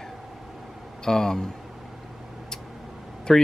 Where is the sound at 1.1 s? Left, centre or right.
Centre.